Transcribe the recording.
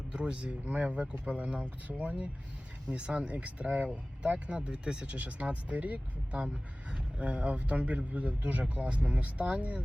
Друзі, ми викупили на аукціоні Nissan X-Trail Tekna 2016 рік. Там автомобіль буде в дуже класному стані.